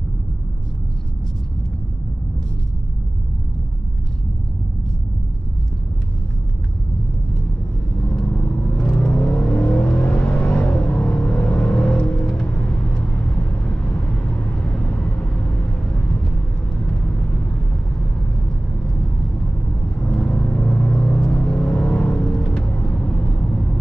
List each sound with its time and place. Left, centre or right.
8.3 s vehicle: left
20.0 s vehicle: centre